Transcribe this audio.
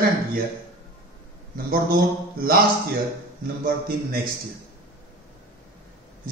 Current year, number 2 last year, number 3 next year.